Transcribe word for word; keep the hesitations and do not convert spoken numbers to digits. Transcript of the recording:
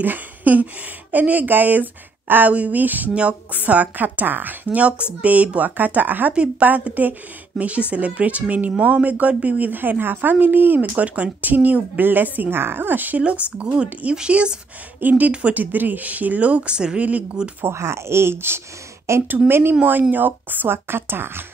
Anyway, guys, uh, we wish Nyox Wakata, Nyox babe Wakata, a happy birthday. May she celebrate many more. May God be with her and her family. May God continue blessing her. Oh, she looks good. If she is indeed forty-three, she looks really good for her age. And to many more Nyox Wakata.